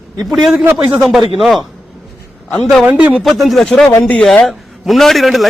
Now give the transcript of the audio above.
இப்படி எதுக்கு நான் பைசா சம்பாதிக்கணும்? அந்த வண்டி 35 லட்ச ரூபா வண்டிய முன்னாடி ரெண்டு.